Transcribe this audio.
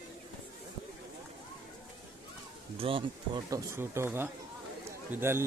Drone photo shoot होगा। इधर।